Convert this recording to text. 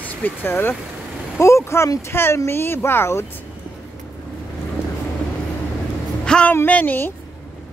Hospital, who come tell me about how many.